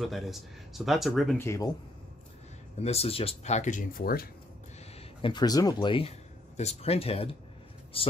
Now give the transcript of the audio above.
What that is. So that's a ribbon cable, and this is just packaging for it. And presumably this printhead.